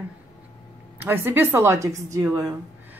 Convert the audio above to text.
А себе салатик сделаю.